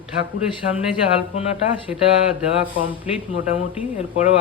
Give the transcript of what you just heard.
ঠাকুরের সামনে যে আলপনাটা সেটা দেওয়া কমপ্লিট মোটামুটি, এরপরেও।